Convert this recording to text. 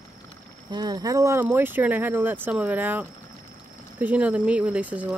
And it had a lot of moisture and I had to let some of it out because you know the meat releases a lot.